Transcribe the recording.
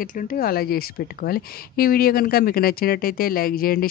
ఎట్లుంటే అలా చేసి పెట్టుకోవాలి. ఈ వీడియో కనుక మీకు నచ్చినట్టయితే లైక్ చేయండి.